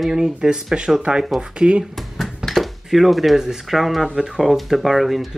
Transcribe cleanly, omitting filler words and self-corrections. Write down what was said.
You need this special type of key. If you look, there is this crown nut that holds the barrel in